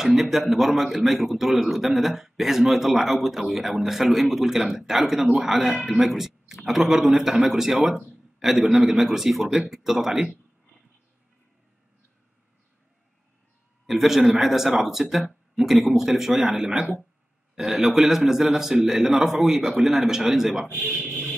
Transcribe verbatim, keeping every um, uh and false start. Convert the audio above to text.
عشان نبدا نبرمج ال microcontroller اللي قدامنا ده، بحيث ان هو يطلع output أو أو ندخل له input والكلام ده. تعالوا كده نروح على ال mikroC. هتروح برده نفتح ال mikroC اهوت، ادي برنامج ال mikroC for PIC، تضغط عليه. ال version اللي معايا ده سبعة دوت ستة، ممكن يكون مختلف شوية عن اللي معاكم. لو كل الناس منزله نفس اللي أنا رافعه يبقى كلنا هنبقى شغالين زي بعض.